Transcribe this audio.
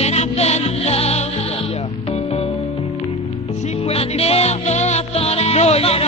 5 anni fa noi.